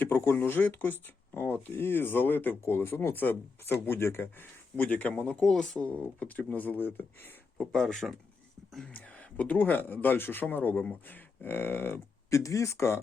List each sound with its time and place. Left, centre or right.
0.0 s speech: left
5.3 s speech: centre
5.8 s speech: left
7.6 s speech: centre
8.9 s speech: left
12.3 s speech: left